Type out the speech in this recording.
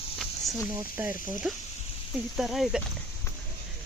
So ನೋಡ್ತಾ ಇರ್ಬೋದು, ಈ ಥರ ಇದೆ.